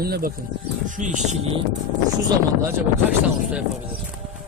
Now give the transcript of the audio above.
Bakın şu işçiliği şu zamanda acaba kaç tane usta yapabilir?